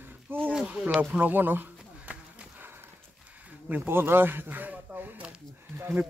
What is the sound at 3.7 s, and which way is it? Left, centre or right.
A man's voice, right.